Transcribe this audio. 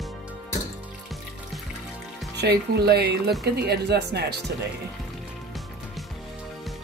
Shea Couleé, look at the edges I snatched today.